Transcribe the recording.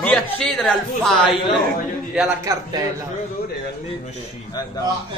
Di accedere al file e alla cartella.